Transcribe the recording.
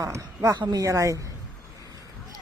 ว่าเขามีอะไร